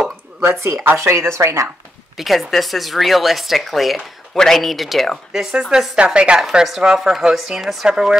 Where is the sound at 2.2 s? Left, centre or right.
Centre.